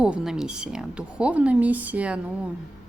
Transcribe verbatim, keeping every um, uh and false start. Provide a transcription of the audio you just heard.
Духовна місія. Духовна місія, ну,